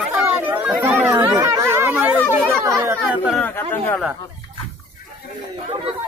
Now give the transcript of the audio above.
అర్థం కాల.